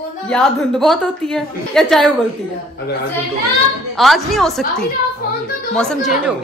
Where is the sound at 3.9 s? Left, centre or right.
Centre.